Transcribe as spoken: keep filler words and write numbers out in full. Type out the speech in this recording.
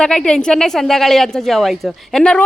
काही टेन्शन नाही संध्याकाळी यांचं जेवायचं. यांना रोज.